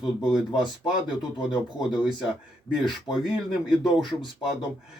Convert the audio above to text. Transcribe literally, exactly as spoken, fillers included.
Тут були два спади, тут вони обходилися більш повільним і довшим спадом.